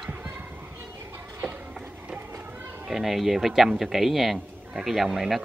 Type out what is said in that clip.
Cây này về phải chăm cho kỹ nha, tại cái dòng này nó.